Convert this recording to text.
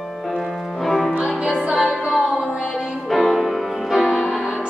I guess I've already won that.